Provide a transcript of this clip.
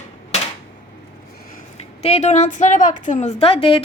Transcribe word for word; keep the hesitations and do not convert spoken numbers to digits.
Deodorantlara baktığımızda.